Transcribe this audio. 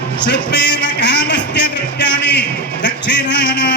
శ్రుత్వేవ కామస్య తృప్త్యాని దక్షిణానా.